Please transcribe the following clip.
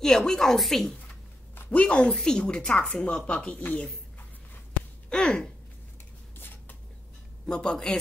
Yeah, we gonna see. We gonna see who the toxic motherfucker is. Motherfucker. And